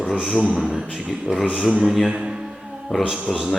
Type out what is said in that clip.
Rozumny, czyli rozumnie rozpoznaje.